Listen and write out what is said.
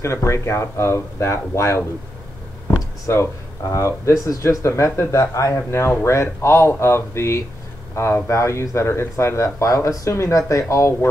Going to break out of that while loop. So this is just a method that I have now read all of the values that are inside of that file, assuming that they all work.